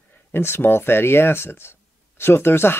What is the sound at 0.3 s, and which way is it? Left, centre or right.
Speech, left.